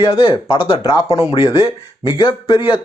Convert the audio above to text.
முடியாது, படத்தை டிராப் பண்ண முடியாது. மிகப்பெரிய.